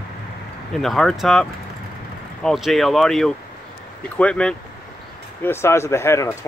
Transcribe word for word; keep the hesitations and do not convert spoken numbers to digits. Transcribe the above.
In the hardtop, all J L Audio equipment. Look at the size of the head on a